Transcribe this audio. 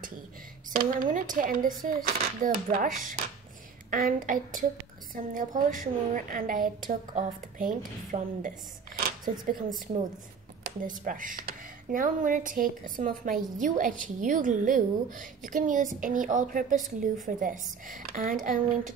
So I'm going to take, and this is the brush, and I took some nail polish remover and I took off the paint from this, so it's become smooth, this brush. Now I'm going to take some of my UHU glue. You can use any all-purpose glue for this, and I'm going to